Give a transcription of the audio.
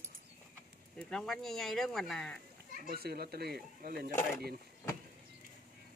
ถืกรางวัลใหญ่ๆ เรื่องวันหน้า บ่ซื้อลอตเตอรี่ แล้วเล่นจะใต้ดิน